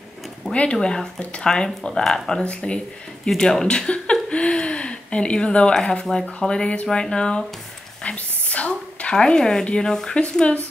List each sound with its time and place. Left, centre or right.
0.5 s speech: centre
2.4 s speech: left
8.0 s a sound: left
9.1 s speech: centre